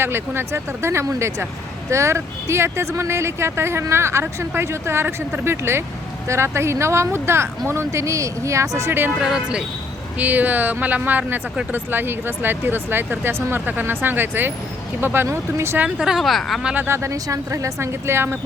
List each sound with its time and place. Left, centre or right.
0.0 s a woman's voice: right
8.9 s speech: right
9.2 s speech: centre
10.2 s speech: right
15.8 s speech: centre
16.7 s speech: right
17.1 s a woman's voice: right